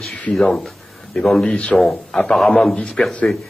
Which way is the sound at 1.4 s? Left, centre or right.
Centre.